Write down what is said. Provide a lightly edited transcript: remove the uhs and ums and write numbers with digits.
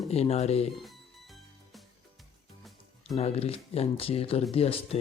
येणारे नागरिक यांची गर्दी असते.